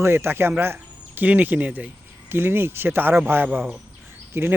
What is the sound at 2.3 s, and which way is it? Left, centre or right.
Speech, right.